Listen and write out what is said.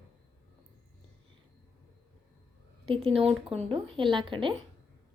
ರೀತಿ ನೋಡಿಕೊಂಡು ಎಲ್ಲ ಕಡೆ.